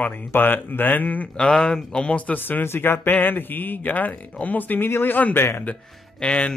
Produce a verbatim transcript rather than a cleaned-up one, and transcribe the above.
Funny. But then, uh, almost as soon as he got banned, he got almost immediately unbanned. And